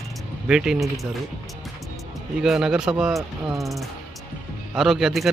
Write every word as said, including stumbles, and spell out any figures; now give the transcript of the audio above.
ಭೇಟಿ ನೀಡಿದ್ದರು. ಈಗ ನಗರಸಭಾ ಆ, ಆರೋಗ್ಯ ಅಧಿಕಾರಿ.